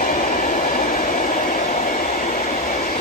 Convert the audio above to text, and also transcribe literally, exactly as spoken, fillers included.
(no speech)